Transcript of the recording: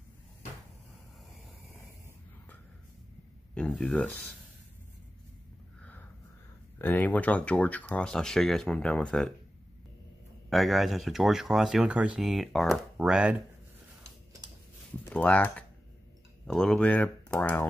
And do this. And then you want to draw the George Cross. I'll show you guys when I'm done with it. Alright guys, that's the George Cross. The only cards you need are red, black, a little bit of brown.